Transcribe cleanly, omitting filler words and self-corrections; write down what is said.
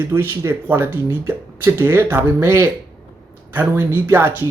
သွေးရှိတဲ့ quality နည်းပြဖြစ်တယ်။ဒါပေမဲ့ဂန္ထဝင်နည်းပြကြီး။